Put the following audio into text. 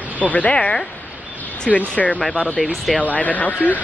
over there to ensure my bottle babies stay alive and healthy.